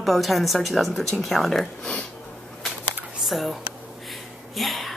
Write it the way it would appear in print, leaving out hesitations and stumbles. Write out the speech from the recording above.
Bow tie in the Star 2013 calendar. So, yeah.